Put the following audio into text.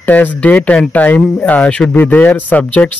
Test date and time should be there. Subjects.